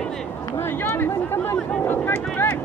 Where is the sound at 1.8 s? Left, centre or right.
Left.